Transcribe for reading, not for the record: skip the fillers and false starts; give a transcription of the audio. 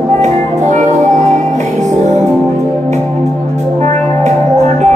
Always know.